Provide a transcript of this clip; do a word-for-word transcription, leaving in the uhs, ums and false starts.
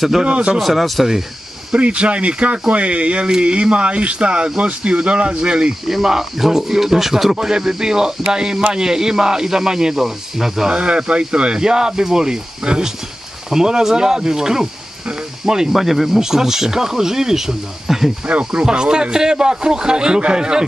Se do, samo se nastavi. Pričaj mi kako je, je li ima išta gostiju dolaze li? Ima gostiju dosta, bolje bi bilo da i manje ima i da manje dolazi. Da, da. E, pa i to je. Ja bi volio. Ništa. Pa mora zaraditi kruh. Molim. Manje bi muku muče. Kako živiš onda? Evo kruha Pa šta treba kruha ima, ne.